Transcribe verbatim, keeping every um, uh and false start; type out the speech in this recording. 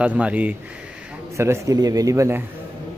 हमारी सर्विस के लिए अवेलेबल हैं।